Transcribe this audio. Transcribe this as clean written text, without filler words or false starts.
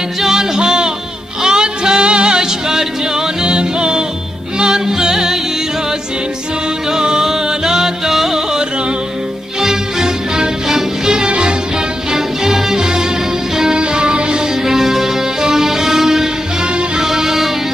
جانها آتش بر جان ما، من غیر از این سودا ندارم.